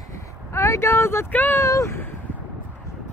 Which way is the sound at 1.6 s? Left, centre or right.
Left.